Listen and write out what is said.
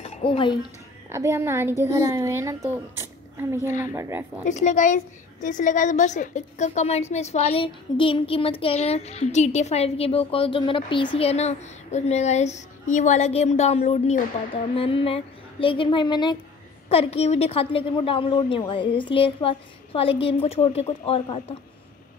ओ भाई, अभी हम नानी के घर आए हुए हैं ना, तो हमें खेलना पड़ रहा है फ़ोन। इसलिए गाइस बस एक कमेंट्स में इस वाले गेम की मत कहना GTA 5 की, because जो मेरा PC है ना उसमें गाइस ये वाला गेम डाउनलोड नहीं हो पाता। मैं लेकिन भाई मैंने करके भी दिखा था, लेकिन वो डाउनलोड नहीं होगा, इसलिए इस वाले गेम को छोड़ के कुछ और कहा था।